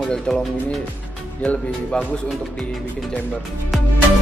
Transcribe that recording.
Model colong ini dia lebih bagus untuk dibikin camber.